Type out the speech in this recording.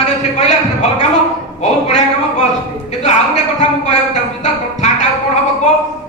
ସେ କହିଲା, ସେ ଭଲ କାମ, ବହୁତ ବଢିଆ କାମ, ବସ୍। କିନ୍ତୁ ଆଉ ଗୋଟେ କଥା ମୁଁ କହିବାକୁ ଚାହୁଁଛି, ତା ଥାର୍ଡ ଆଉ କଣ ହବ କୁହ?